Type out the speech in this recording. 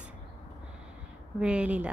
Really